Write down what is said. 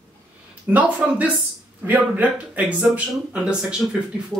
Now from this, we have to deduct exemption under section 54.